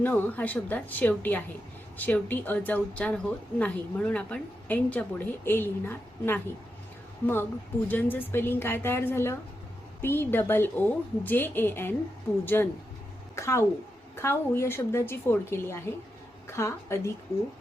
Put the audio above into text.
न हा शब्दात शेवटी आहे, शेवटी अचा उच्चार होत नाही, म्हणून आपण एनच्या पुढे ए लिहिणार नाही. मग पूजनचं स्पेलिंग काय तयार झालं? POOJAN, पूजन. खाऊ. खाऊ या शब्दाची फोड केली आहे. खा अधिक उ.